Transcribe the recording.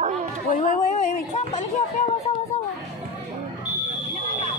Woi, woi, woi, woi, woi, campak lagi HP, awas, awas, awas.